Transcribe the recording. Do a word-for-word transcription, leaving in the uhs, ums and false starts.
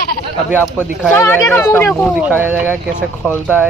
अभी आपको दिखाया जाएगा, इसका मुंह दिखाया जाएगा कैसे खोलता है।